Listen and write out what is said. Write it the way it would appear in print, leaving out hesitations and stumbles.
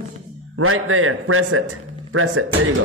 Right there. Press it. Press it. There you go.